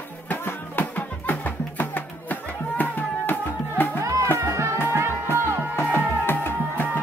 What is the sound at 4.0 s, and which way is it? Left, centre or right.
Music, right.